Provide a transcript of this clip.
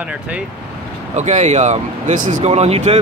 Okay, this is going on YouTube.